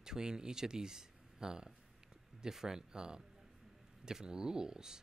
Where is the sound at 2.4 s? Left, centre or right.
Centre.